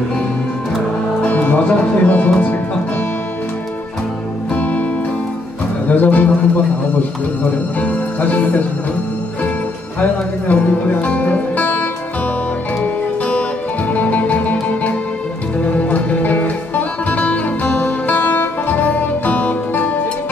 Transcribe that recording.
여자 키라서 제가 여자분 한번 나와보시고요. 이 노래 자신 있게 하신 분. 다양하게 우리 노래 하시죠.